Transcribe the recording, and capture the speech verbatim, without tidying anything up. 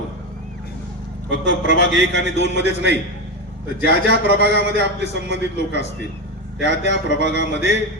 फक्त प्रभाग एक आणि दोन मध्येच नाही, तर ज्या ज्या प्रभागामध्ये आपले संबंधित लोक असतील त्या त्या प्रभागामध्ये.